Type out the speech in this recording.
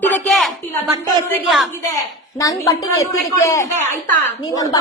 ಇದಕ್ಕೆ ಬಟ್ಟೆ ಎತ್ತಿದ್ಯಾ? ನನ್ ಬಟ್ಟೆನ ಎತ್ತಿದಕ್ಕೆ. ಆಯ್ತಾ? ನೀನ್ ನನ್.